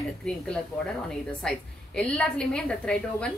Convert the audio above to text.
Green colour border on either side. எல்லாத்துலயுமே இந்த thread woven.